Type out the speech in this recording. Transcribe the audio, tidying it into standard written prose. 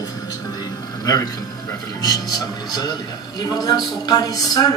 In the American Revolution some years earlier. Les Vendéens ne sont pas les seuls.